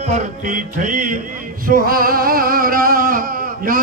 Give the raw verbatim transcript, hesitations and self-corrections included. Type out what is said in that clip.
परती थई सुहारा। या।